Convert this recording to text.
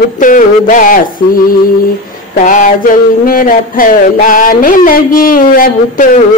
तो उदासी, काजल मेरा फैलाने लगी अब तो।